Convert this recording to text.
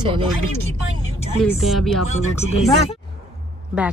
चले, मिलते हैं अभी आप लोगों को घर। बैक।